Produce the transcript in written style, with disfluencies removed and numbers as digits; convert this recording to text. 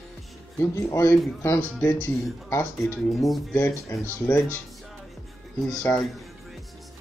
Engine oil becomes dirty as it removes dirt and sludge inside.